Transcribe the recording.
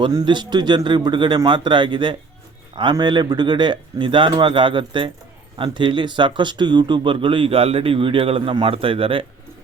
ಒಂದಿಷ್ಟು ಜನರಿಗೆ ಬಿಡುಗಡೆ ಮಾತ್ರ ಆಗಿದೆ, ಆಮೇಲೆ ಬಿಡುಗಡೆ ನಿಧಾನವಾಗಿ ಆಗತ್ತೆ ಅಂಥೇಳಿ ಸಾಕಷ್ಟು ಯೂಟ್ಯೂಬರ್ಗಳು ಈಗ ಆಲ್ರೆಡಿ ವೀಡಿಯೋಗಳನ್ನು ಮಾಡ್ತಾಯಿದ್ದಾರೆ.